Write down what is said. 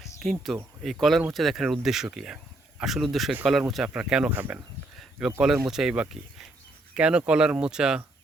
কিন্তু এই কলার মোচা দেখানোর উদ্দেশ্য কী? আসল উদ্দেশ্য, এই কলার মোচা আপনারা কেন খাবেন এবং কলার মোচাই বা কী? কেন কলার মোচা?